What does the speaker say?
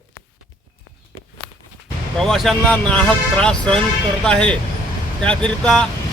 प्रवाशांना नाहक त्रास सहन करत आहे. त्याकरिता.